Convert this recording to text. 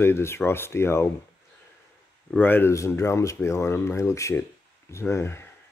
See this rusty old rotors and drums behind them, they look shit. So.